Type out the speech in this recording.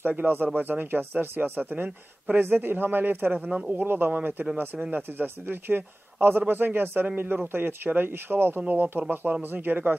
Müstəqil Azərbaycanın gənclər siyasətinin Prezident İlham Əliyev tərəfindən uğurla davam etdirilməsinin nəticəsidir ki, Azərbaycan gəncləri milli ruhda yetişərək işğal altında olan torpaqlarımızın geri